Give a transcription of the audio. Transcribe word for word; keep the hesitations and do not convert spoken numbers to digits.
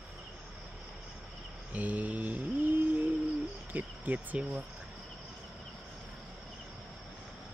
Eh, cute cute si Wa.